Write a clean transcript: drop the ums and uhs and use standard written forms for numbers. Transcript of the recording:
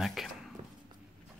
Back.